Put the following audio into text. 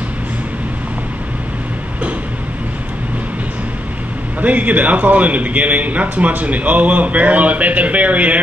I think you get the alcohol in the beginning, not too much in the, oh well, very, Oh, at the very end.